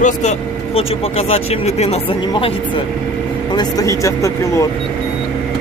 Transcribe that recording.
Просто хочу показати, чим людина займається, коли стоїть автопілот.